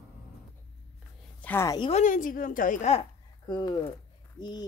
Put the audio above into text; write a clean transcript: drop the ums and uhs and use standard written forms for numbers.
자, 이거는 지금 저희가 이